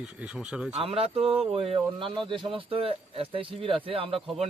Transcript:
এই সমস্যা রয়েছে? আমরা তো ওই অন্যান্য যে সমস্ত স্থায়ী শিবির আছে আমরা খবর।